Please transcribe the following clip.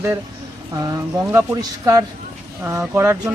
গঙ্গা পরিষ্কার করার জন্য।